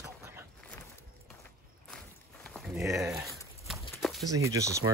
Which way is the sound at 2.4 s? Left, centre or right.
Centre.